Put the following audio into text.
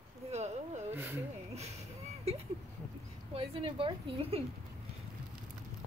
He's like, oh, what are you doing? Why isn't it barking?